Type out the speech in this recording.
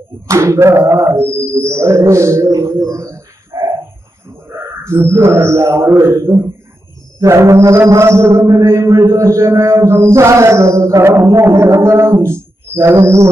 സംസാര.